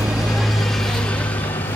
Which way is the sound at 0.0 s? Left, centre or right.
Centre.